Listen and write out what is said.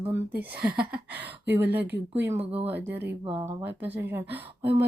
Buntis. Uy, wala gyud ko yung magawa diri ba. Why pasensya. Uy,